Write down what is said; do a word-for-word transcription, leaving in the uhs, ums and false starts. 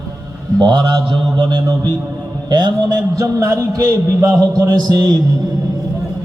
ভরা যৌবনে নবী এমন একজন নারীকে বিবাহ করেছেন।